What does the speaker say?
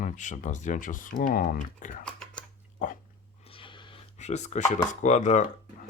No i trzeba zdjąć osłonkę. O! Wszystko się rozkłada.